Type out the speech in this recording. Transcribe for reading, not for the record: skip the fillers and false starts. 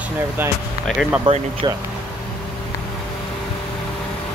And everything. Here's my brand new truck.